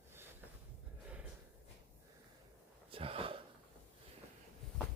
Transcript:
자.